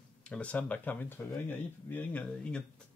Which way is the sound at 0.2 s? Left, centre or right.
Centre.